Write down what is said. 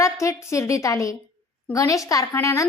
थेट शिर्डीत आले. गणेश कारखान्यानंतर.